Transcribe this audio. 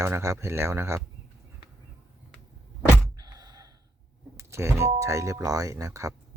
นะครับ เห็นแล้วนะครับ โอเคนี่ใช้เรียบร้อยนะครับ